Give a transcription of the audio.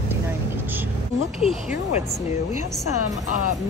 Each. Looky here what's new. We have some